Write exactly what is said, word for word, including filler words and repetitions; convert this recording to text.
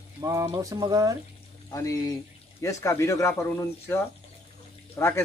म मौसम मगर अनि यसका भिडियोग्राफर हुनुहुन्छ राकेश।